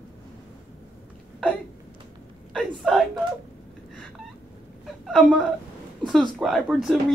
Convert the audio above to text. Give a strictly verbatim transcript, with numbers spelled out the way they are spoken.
I, I signed up. I'm a subscriber to